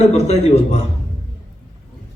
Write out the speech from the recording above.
ಬರ್ತಾ ಇದೀವಲ್ವಾ?